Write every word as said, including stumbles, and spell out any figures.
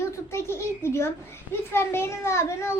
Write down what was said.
YouTube'daki ilk videom. Lütfen beğenin ve abone olun.